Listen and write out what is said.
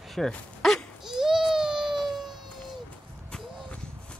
Sure.